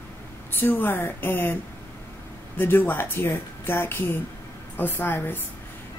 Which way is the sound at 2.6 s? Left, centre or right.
Left.